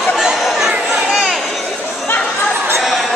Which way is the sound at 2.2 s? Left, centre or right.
Left.